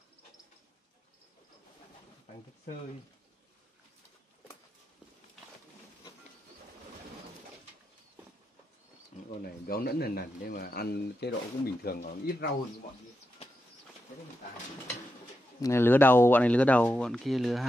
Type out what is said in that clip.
Tăng chất xơ đi. Con này béo nẫn nần nần nhưng mà ăn chế độ cũng bình thường, còn ít rau hơn cái bọn kia. Này lứa đầu, bọn này lứa đầu, bọn kia lứa.